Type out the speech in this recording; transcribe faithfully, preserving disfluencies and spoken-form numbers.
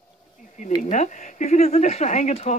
Feeling, ne? Wie viele sind jetzt schon eingetroffen?